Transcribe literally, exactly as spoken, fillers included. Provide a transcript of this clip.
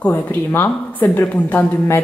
Come prima, sempre puntando in mezzo.